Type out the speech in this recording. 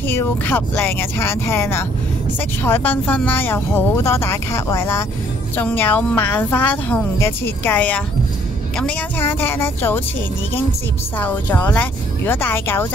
超級靚嘅餐廳啊，色彩繽紛啦，有好多打卡位啦，仲有萬花筒嘅設計啊！咁呢間餐廳呢，早前已經接受咗呢，如果帶狗仔。